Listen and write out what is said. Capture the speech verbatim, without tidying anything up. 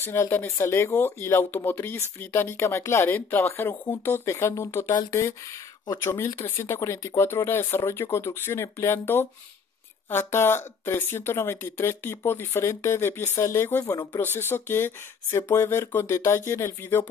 Danesa Lego y la automotriz británica McLaren trabajaron juntos, dejando un total de ocho mil trescientas cuarenta y cuatro horas de desarrollo y construcción, empleando hasta trescientos noventa y tres tipos diferentes de piezas de Lego. Es bueno, un proceso que se puede ver con detalle en el video.